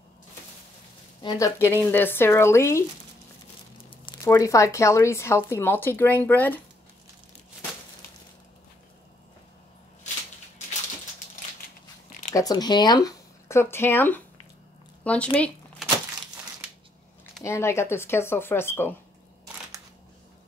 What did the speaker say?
End up getting this Sara Lee 45 calories healthy multigrain bread. Got some ham, cooked ham, lunch meat. And I got this queso fresco.